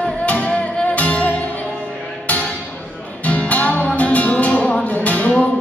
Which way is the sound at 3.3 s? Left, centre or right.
Left.